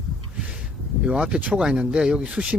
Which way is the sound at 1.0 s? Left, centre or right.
Centre.